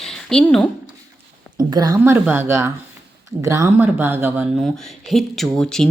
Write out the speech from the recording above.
ಇನ್ನು ಗ್ರಾಮರ್ ಭಾಗವನ್ನು ಹೆಚ್ಚು.